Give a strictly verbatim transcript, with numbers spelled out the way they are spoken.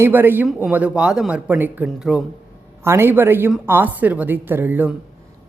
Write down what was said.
அனைவரையும் உமது பாதம் அர்ப்பணிக்கின்றோம். அனைவரையும் ஆசிர்வதித்தருளும்.